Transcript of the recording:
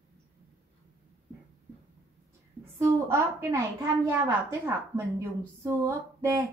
수업, cái này tham gia vào tiết học mình dùng 수업.